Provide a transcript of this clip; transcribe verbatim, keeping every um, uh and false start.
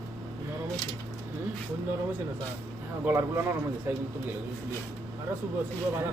নরম হয়েছে। হুম। কোন নরম হয়েছে না স্যার? হ্যাঁ, গলারগুলো নরম হয়ে গেছে, এগুলো তুলিয়ে এগুলো তুলিয়ে। আরো সুবা সুবা ভালো।